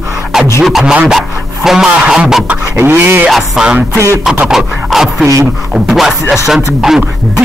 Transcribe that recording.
Agyio Commander, former Hamburg, ɛyɛ Asante Kɔtɔkɔ, afei Obuasi Ashanti Gold.